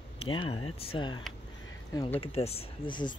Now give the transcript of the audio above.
Yeah, that's, you know, look at this. This is